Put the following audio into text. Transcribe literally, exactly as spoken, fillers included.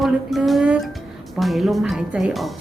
ลึกๆ ปล่อยลมหายใจออก